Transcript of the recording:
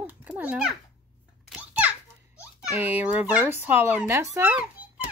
Come on now. A reverse holo Nessa.